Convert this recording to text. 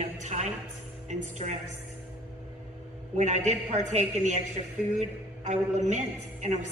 Uptight and stressed. When I did partake in the extra food, I would lament and I was